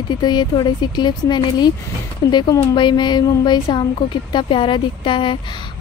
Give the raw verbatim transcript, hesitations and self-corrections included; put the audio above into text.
थी, तो ये थोड़ी सी क्लिप्स मैंने ली। देखो मुंबई में, मुंबई शाम को कितना प्यारा दिखता है।